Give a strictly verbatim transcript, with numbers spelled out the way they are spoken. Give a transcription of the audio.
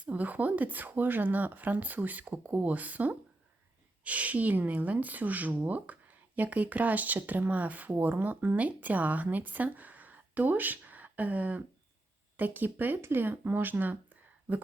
Виходить схоже на французьку косу, щільний ланцюжок, який краще тримає форму, не тягнеться. Тож е, такі петлі можна